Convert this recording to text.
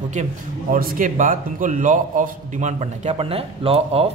Okay, और उसके बाद तुमको law of demand पढ़ना है। क्या पढ़ना है? Law of